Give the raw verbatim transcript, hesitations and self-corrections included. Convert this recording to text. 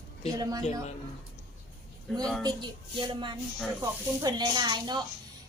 เยอรมันเนาะ เมืองติดเยอรมันขอบคุณเพิ่นหลายๆเนาะ.